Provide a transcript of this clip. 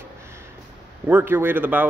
Work your way to the bow.